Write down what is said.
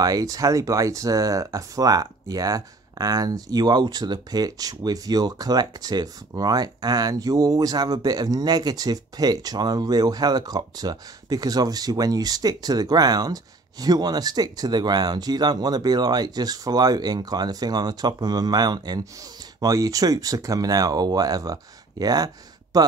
Heliblades are flat, yeah, and you alter the pitch with your collective, right? And you always have a bit of negative pitch on a real helicopter, because obviously when you stick to the ground, you want to stick to the ground. You don't want to be like just floating kind of thing on the top of a mountain while your troops are coming out or whatever, yeah?